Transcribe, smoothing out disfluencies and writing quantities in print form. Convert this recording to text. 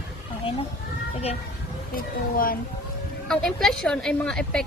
Ang ina. Sige. 3, 2, 1. Ang implasyon ay mga epekto.